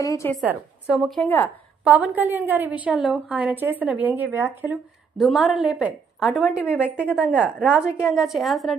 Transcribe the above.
తెలియజేశారు. సో ముఖ్యంగా పవన్ కళ్యాణ్ గారి విషయంలో ఆయన చేసిన వ్యంగ్య వ్యాఖ్యలు దుమారం లేపాయి. అటువంటివి వ్యక్తిగతంగా రాజకీయంగా చేయాల్సిన.